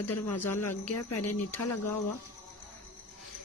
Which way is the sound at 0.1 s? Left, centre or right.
Left.